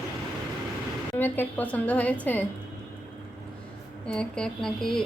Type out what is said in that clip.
Cake পছন্দ হয়েছে? Cake নাকি।